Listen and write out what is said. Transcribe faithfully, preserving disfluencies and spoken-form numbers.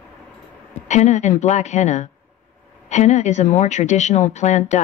Henna and black henna. Henna is a more traditional plant dye.